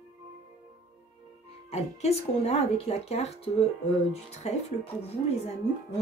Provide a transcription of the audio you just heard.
Allez, qu'est-ce qu'on a avec la carte du trèfle pour vous, les amis?